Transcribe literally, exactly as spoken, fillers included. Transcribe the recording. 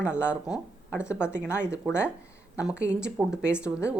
நல்லாயிருக்கும். அடுத்து பார்த்திங்கன்னா இது கூட நமக்கு இஞ்சி பூண்டு பேஸ்ட்டு வந்து.